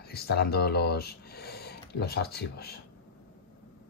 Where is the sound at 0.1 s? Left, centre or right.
Left.